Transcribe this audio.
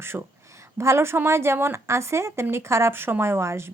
ভালো সময় যেমন আছে তেমনি খারাপ সময়ও আসবে।